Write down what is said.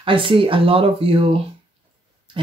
I see a lot of you.